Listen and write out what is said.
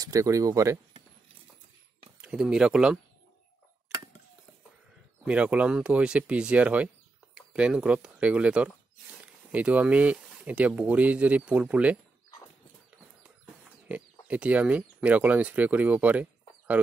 Spray কৰিব পাৰে। এইটো মিৰাকুলাম, মিৰাকুলামটো হৈছে PGR হয়, plant growth regulator. এইটো আমি এতিয়া বগৰী যদি ফুল ফুলে, এতিয়া আমি মিৰাকুলাম স্প্ৰে কৰিব পাৰে। আৰু।